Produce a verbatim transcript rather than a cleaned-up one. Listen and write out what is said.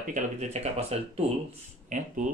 Tapi kalau kita cakap pasal tools, eh, tools.